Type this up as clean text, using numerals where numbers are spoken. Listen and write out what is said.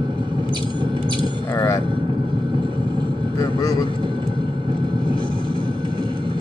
Alright. Get moving.